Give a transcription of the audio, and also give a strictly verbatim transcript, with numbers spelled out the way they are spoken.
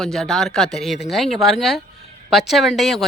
கொஞ்சம் டார்க்காக தெரியுதுங்க. இங்கே பாருங்கள், பச்சை வெண்டையும்.